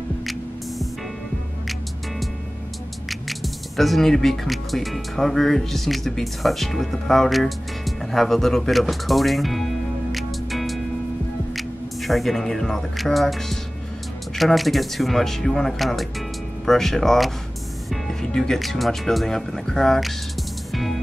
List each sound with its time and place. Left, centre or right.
0.2 s hum: centre
3.1 s speech: centre
10.1 s music: centre
11.5 s speech: centre
18.3 s speech: centre